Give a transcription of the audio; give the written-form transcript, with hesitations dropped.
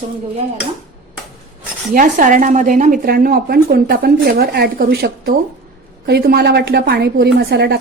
करून घेऊया याला. या सारणामध्ये ना मित्रांनो, आपण कोणता पण फ्लेवर ॲड करू शकतो. कधी तुम्हाला वाटलं पाणीपुरी मसाला.